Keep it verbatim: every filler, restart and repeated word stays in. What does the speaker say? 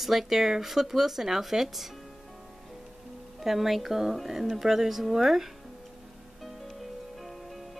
Like their Flip Wilson outfit that Michael and the brothers wore.